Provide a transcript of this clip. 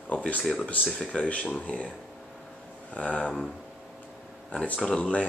Obviously at the Pacific Ocean here. And it's got a layer.